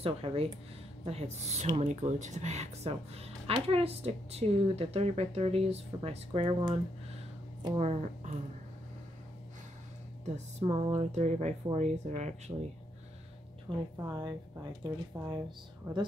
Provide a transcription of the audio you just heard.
So heavy that I had so many glue to the back. So I try to stick to the 30 by 30s for my square one, or the smaller 30 by 40s that are actually 25 by 35s, or this.